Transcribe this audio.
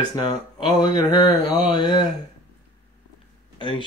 Now. Oh, look at her. Oh, yeah. I think.